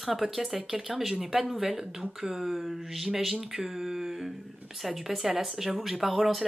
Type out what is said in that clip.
Un podcast avec quelqu'un mais je n'ai pas de nouvelles, donc j'imagine que ça a dû passer à l'as. J'avoue que j'ai pas relancé.